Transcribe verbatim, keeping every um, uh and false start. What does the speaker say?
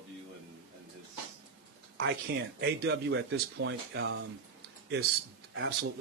And, and his? I can't. A W at this point um, is absolutely.